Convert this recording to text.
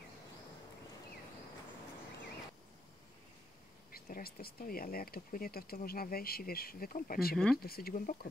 Teraz to stoi, ale jak to płynie, to w to można wejść i wiesz, wykąpać się, bo to dosyć głęboko.